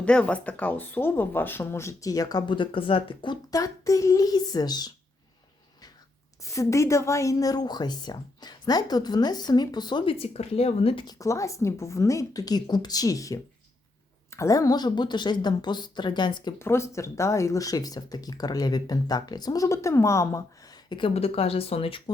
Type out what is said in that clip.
Буде у вас така особа в вашому житті, яка буде казати: "Куди ти лізеш? Сиди давай і не рухайся". Знаєте, от вони самі по собі, ці королеви, вони такі класні, бо вони такі купчихи. Але може бути щось там пострадянський простір, да, і лишився в такій королеві Пентаклі. Це може бути мама, яка буде каже: "Сонечку,